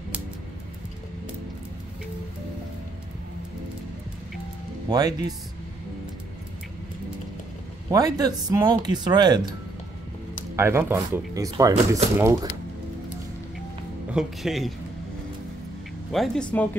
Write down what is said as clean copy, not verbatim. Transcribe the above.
Why this? Why the smoke is red? I don't want to inspire this smoke. Okay. Why this smoke